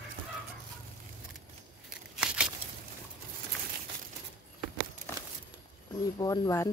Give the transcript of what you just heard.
นี่บอนหวาน